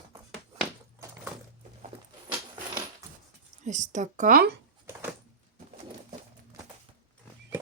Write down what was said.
Ось така.